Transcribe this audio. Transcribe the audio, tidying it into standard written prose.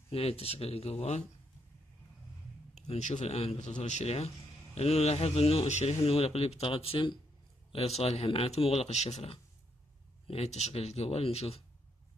نعيد تشغيل الجوال ونشوف الآن بتظهر الشريحة، لأنه نلاحظ أنه الشريحة من هو يقول لي بطاقة سيم غير صالحة، معناته مغلق الشفرة. نعيد تشغيل الجوال نشوف.